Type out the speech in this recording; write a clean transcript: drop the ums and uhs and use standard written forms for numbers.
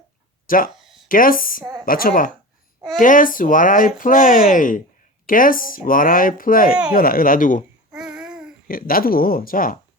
자, guess 맞춰봐. Guess what I play. Guess what I play. 희원아, 이거 놔두고. 놔두고. 자.